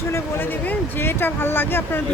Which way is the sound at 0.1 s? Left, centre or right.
Left.